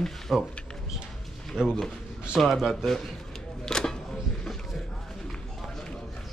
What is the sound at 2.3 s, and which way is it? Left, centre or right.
Speech, centre.